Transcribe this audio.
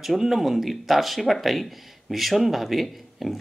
জন্য মন্দির, তার সেবাটাই ভীষণভাবে।